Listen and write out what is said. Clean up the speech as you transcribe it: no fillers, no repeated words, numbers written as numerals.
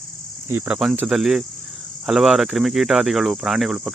ಈ ಪ್ರಪಂಚದಲ್ಲಿ ಹಲವಾರು ಕ್ರಿಮಿಕೀಟಾದಿಗಳು, ಪ್ರಾಣಿಗಳು,